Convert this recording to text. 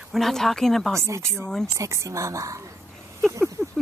We're not talking about you, June. Sexy mama.